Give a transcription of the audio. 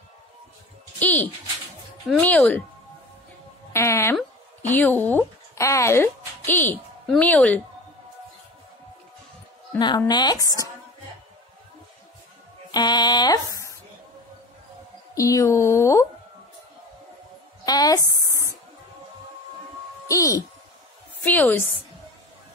E, mule. M U L E, mule. Now next, F U S E, fuse.